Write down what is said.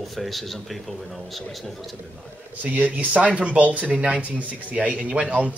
Faces and people we know, so it's lovely to be back. So you signed from Bolton in 1968 and you went on